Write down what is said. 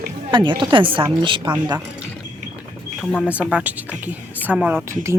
A nie, to ten sam miś panda. Tu mamy, zobaczcie, taki samolot.